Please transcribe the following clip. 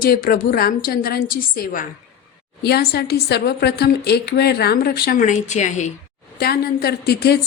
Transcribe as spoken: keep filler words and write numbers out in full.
जे प्रभू रामचंद्रांची सेवा. यासाठी सर्वप्रथम एक वेळ रामरक्षा म्हणायची आहे. त्यानंतर तिथेच.